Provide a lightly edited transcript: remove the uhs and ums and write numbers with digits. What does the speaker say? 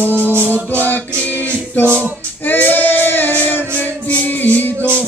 Todo a Cristo he rendido.